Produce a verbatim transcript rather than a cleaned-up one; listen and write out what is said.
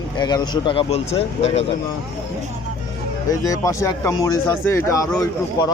এগারোশো টাকা বলছে, দেখা যাক। এই যে পাশে একটা মরিচ আছে, এটা আরো একটু কড়া।